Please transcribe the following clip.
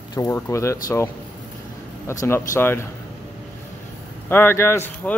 to work with it, so that's an upside. All right, guys,